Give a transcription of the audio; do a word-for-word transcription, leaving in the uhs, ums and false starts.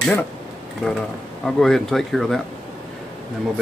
Minute, but uh, I'll go ahead and take care of that, and then we'll be.